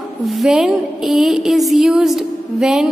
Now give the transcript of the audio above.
When A is used, when